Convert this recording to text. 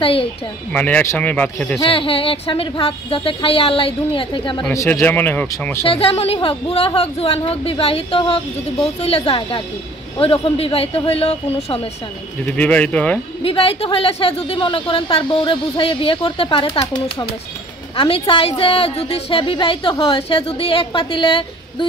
তাই এইটা। মানে এক স্বামী ভাত খেতে চায়। হ্যাঁ হ্যাঁ, এক স্বামীর ভাত যাতে খাই আল্লাহ দুনিয়া থেকে আমার। মানে সে যেমনই হোক সমস্যা সে যেমনই হোক, বুড়া হোক, জোয়ান হোক, বিবাহিত হোক, যদি বউ চলে যায় আর কি, ওই রকম বিবাহিত হইলেও কোনো সমস্যা নেই। যদি বিবাহিত হয়? বিবাহিত হইলে সে যদি মনে করেন তার বউরে বুঝাইয়ে বিয়ে করতে পারে, তা কোনো সমস্যা। আমি চাই যে যদি সে বিবাহিত হয়, সে যদি এক পাতিলে দুই